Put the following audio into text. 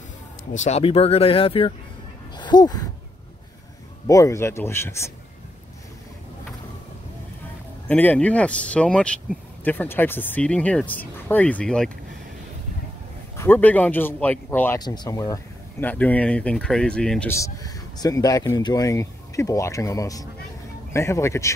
Wasabi burger they have here. Whew. Boy, was that delicious. And again, you have so much different types of seating here. It's crazy. Like, we're big on just like relaxing somewhere, not doing anything crazy and just sitting back and enjoying people watching almost. They have like a